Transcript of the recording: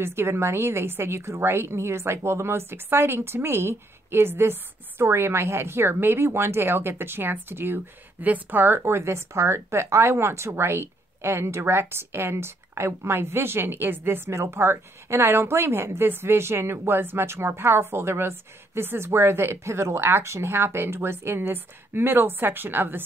Was given money. They said you could write, and he was like, well, the most exciting to me is this story in my head here. Maybe one day I'll get the chance to do this part or this part, but I want to write and direct, and my vision is this middle part, and I don't blame him. This vision was much more powerful. This is where the pivotal action happened, was in this middle section of the